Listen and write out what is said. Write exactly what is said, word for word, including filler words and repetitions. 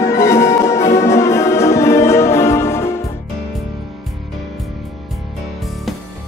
(no speech)